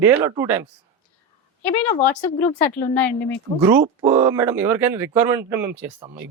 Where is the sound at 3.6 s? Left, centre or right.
Centre.